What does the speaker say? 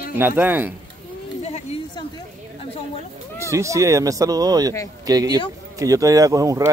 Natán. Sí, ella me saludó. Que yo quería coger un ride.